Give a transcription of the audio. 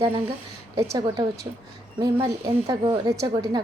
విధానంగా రెచ్చగొట్టవచ్చు. మిమ్మల్ని ఎంత రెచ్చగొట్టినా.